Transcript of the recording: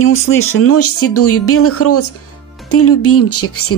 Не услышим ночь седую, белых роз. Ты любимчик.